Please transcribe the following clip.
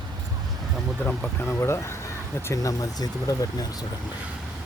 సముద్రం పక్కన కూడా ఒక చిన్న మస్జిద్ కూడా పెట్టినారు చూడండి.